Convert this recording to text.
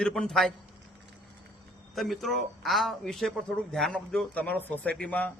પણ થાય. તો મિત્રો, આ વિષય પર થોડુંક ધ્યાન આપજો. તમારા સોસાયટીમાં.